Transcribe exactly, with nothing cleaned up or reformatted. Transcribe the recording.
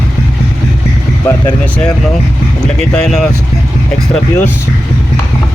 Battery ni sir, no? Maglagay tayo ng extra fuse.